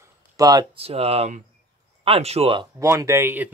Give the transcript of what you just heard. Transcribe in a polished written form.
But I'm sure one day it